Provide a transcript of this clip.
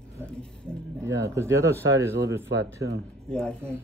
Let me think now. Yeah, because the other side is a little bit flat too. Yeah, I think.